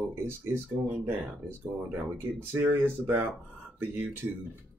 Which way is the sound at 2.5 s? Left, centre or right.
Right.